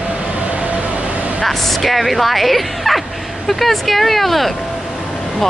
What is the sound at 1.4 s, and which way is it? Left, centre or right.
Speech, centre.